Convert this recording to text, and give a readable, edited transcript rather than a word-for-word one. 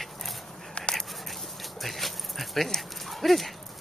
What is that? What is that? What is that?